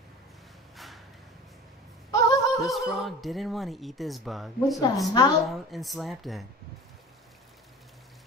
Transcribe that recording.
This frog didn't want to eat this bug, so What the it spit it hell? out and slapped it.